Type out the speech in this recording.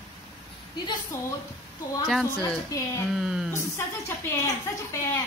你的手这样子，不是在这边，在这边。